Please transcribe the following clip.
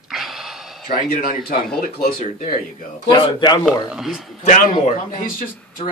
Try and get it on your tongue. Hold it closer. There you go. Closer. Down more. Down more. He's just.